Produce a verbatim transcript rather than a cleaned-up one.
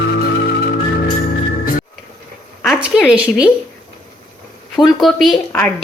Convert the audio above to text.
আজকের রেসিপি ফুলকপি আর।